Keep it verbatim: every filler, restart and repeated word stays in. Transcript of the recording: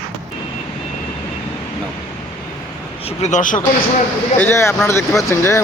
সুপ্রিয় দর্শক, এই যে আপনারা দেখতে পাচ্ছেন যে।